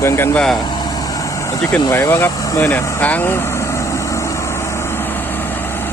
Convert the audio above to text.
บิ่งกันว่า มันจะขึ้นไหววะครับเมื่อเนี่ยทาง